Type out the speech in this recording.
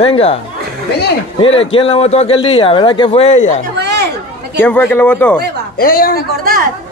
Venga. Mire, ¿quién la votó aquel día? ¿Verdad que fue ella? ¿Fue él? ¿Quién fue que lo votó? Ella. ¿Te acordás?